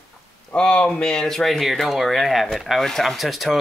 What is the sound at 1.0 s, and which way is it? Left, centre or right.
Speech, centre.